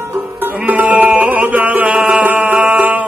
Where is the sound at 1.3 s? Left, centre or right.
Right.